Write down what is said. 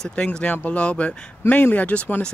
The things down below, but mainly I just want to say